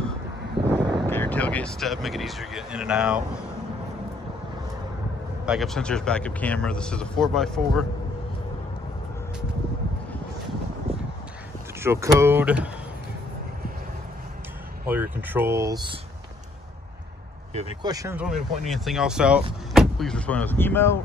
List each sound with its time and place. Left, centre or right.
0.7 s vehicle: centre
0.9 s speech: centre
5.4 s speech: centre
10.9 s a sound: centre
11.8 s speech: centre
14.9 s speech: centre
17.6 s speech: centre